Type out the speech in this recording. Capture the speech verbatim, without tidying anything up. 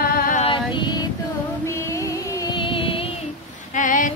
তুমি।